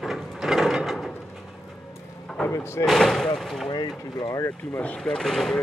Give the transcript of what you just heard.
I've been saving stuff for way too long. I got too much stuff over there.